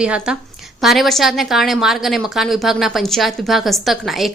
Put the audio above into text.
હતા. ભારે વરસાદને કારણે માર્ગ અને મકાન વિભાગના પંચાયત વિભાગ હસ્તકના એક